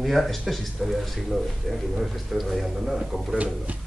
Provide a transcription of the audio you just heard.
Esto es historia del siglo XX, aquí no les estoy rayando nada, compruébenlo.